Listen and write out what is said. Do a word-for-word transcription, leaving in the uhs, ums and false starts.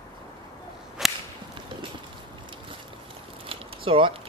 It's all right.